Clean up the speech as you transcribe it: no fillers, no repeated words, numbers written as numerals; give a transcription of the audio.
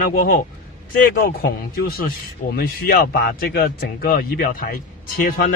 了过后，这个孔就是我们需要把这个整个仪表台切穿的。